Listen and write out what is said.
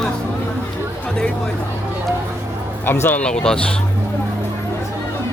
다 내일 거예요. 암살하려고 다시.